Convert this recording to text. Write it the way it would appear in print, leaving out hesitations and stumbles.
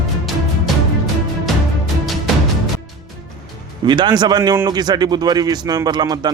विधानसभा निवडणुकीसाठी बुधवारी 20 नोव्हेंबरला मतदान.